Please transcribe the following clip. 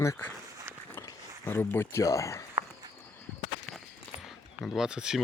Роботяга. На 27.